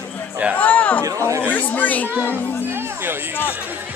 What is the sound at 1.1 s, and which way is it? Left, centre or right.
Speech, right.